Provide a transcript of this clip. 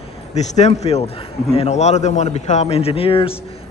The STEM field, and a lot of them want to become engineers.